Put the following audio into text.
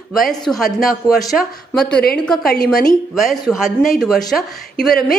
ವಯಸ್ಸು 14 ವರ್ಷ ಮತ್ತು ರೇಣುಕಾ ಕಳ್ಳಿಮನಿ ವಯಸ್ಸು 15 ವರ್ಷ ಇವರ ಮೇಲೆ.